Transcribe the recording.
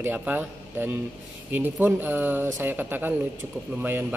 Apa. Dan ini pun saya katakan cukup lumayan.